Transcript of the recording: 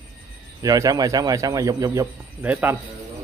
Rồi xong rồi, xong rồi, xong rồi, dục dục dục để tanh.